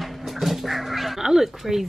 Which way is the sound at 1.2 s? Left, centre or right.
Centre.